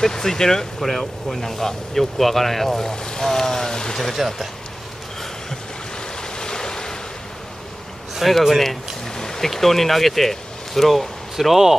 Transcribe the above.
ついてる？これなんかよくわからんやつ。ああ、ぐちゃぐちゃなった。とにかくね、適当に投げて釣ろう釣ろう。